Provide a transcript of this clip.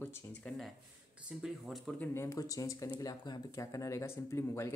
को चेंज करना है। तो सिंपली हॉटस्पॉट के नेम को चेंज करने के लिए आपको यहाँ पे क्या करना रहेगा, सिंपली मोबाइल के।